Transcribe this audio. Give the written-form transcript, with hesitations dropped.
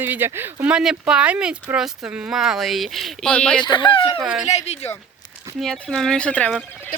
Відео. У мене пам'ять просто мало її. І Ой, бачиш? Того, типа. Удаляй відео. Ні, воно мені все треба.